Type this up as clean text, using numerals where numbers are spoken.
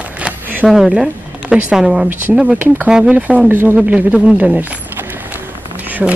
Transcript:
Şöyle 5 tane varmış içinde. Bakayım, kahveli falan güzel olabilir. Bir de bunu deneriz. Şöyle.